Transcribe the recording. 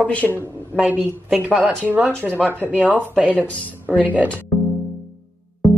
Probably shouldn't maybe think about that too much because it might put me off, but it looks really good.